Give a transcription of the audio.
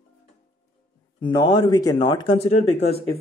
NOR we cannot consider because if